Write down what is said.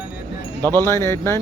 9989.